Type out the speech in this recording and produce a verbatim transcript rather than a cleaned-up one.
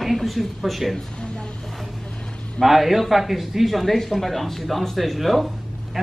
Inclusief de patiënt. Maar heel vaak is het hier zo aan deze kant bij de anesthesioloog.